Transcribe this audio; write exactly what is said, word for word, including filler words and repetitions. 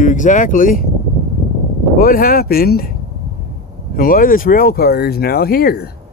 Exactly what happened and why this rail car is now here.